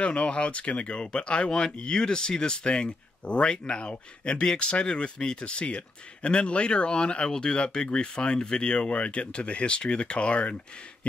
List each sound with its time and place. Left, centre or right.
0.0 s speech: left